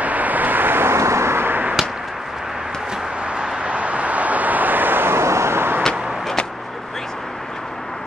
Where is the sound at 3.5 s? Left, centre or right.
Right.